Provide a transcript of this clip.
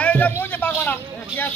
மூஞ்சி பார்க்க வேணாம். என்.